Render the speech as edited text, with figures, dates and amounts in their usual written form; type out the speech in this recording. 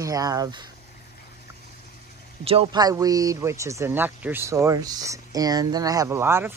Have Joe Pye weed, which is a nectar source, and then I have a lot of